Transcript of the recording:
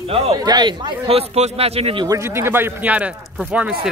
No. Guys, post-match interview. What did you think about your piñata performance today?